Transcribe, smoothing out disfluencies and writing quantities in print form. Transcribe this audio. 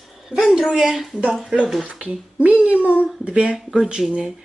Wędruje do lodówki. Minimum 2 godziny.